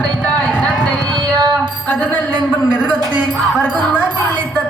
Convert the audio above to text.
കതിർനെല്ലിൻ പൊൻകതിർ കൊത്തി പറക്കുന്ന കിളിത്ത.